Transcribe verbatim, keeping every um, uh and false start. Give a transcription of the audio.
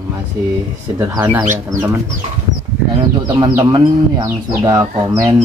Masih sederhana ya teman-teman. Dan untuk teman-teman yang sudah komen.